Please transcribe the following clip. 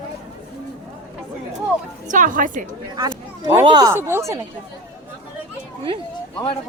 চা হয়েছে। আর কিছু বলছে নাকি?